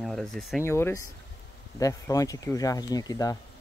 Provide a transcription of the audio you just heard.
Senhoras e senhores, de frente aqui o jardim aqui da